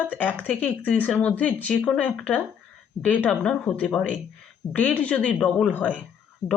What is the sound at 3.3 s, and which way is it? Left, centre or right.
Speech, centre.